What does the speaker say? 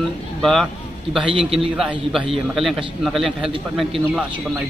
Ba ki bahayeng kin li ra hi bahayeng nakaliang ka health department kin numla su ban ai.